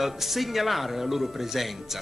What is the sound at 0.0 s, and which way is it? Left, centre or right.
Speech, centre.